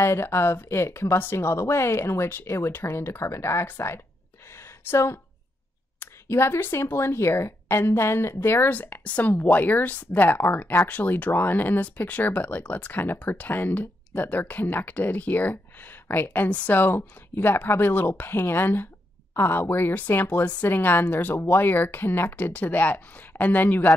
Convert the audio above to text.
Of it combusting all the way, in which it would turn into carbon dioxide. So you have your sample in here, and then there's some wires that aren't actually drawn in this picture, but like let's kind of pretend that they're connected here, right? And so you got probably a little pan where your sample is sitting on. There's a wire connected to that, and then you got